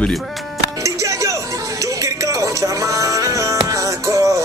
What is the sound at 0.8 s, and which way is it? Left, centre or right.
Music, right.